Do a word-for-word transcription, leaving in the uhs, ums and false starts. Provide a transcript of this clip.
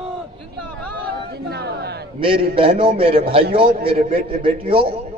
मेरी बहनों, मेरे भाइयों, मेरे बेटे बेटियों।